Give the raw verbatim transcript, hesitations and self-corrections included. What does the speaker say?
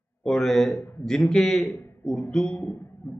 और जिनके उर्दू।